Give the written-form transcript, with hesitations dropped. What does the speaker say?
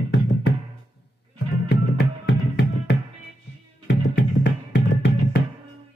'Cause I don't know I son of a bitch you ever seen that dress so blue.